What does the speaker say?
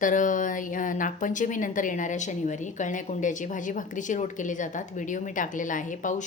तर नागपंचमीनंतर येणाऱ्या शनिवारी कळण्या कुंड्याची भाजी भाकरीची रोट केले जातात. व्हिडिओ मी टाकलेला आहे, पाहू.